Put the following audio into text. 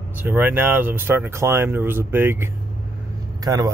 So right now, as I'm starting to climb, there was a big kind of a